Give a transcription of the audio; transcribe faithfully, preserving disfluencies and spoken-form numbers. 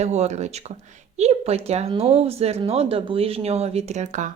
Горличко і потягнув зерно до ближнього вітряка.